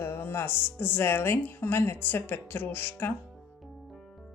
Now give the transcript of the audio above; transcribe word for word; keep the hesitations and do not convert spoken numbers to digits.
У нас зелень, у мене це петрушка.